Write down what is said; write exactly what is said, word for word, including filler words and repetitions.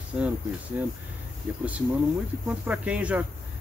Conhecendo e aproximando muito, quanto para quem já